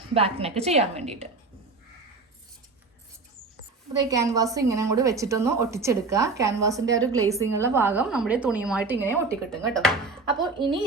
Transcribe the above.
Back neck ചെയ്യാൻ വേണ്ടിയിട്ട്. അപ്പോൾ ക്യാൻവാസ് ഇങ്ങനെ അങ്ങോട്ട് വെച്ചിട്ടൊന്ന് ഒട്ടിച്ചെടുക്കുക. ക്യാൻവാസിന്റെ ഒരു ഗ്ലേസിംഗ് ഉള്ള ഭാഗം നമ്മുടെ തുണിയുമായിട്ട് ഇങ്ങനെ ഒട്ടിക്കിട്ടും കേട്ടോ. അപ്പോൾ ഇനി